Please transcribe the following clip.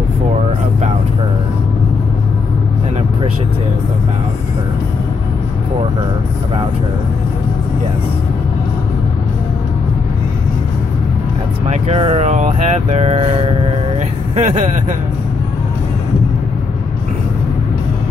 For about her. And appreciative about her. For her. About her. Yes. That's my girl, Heather.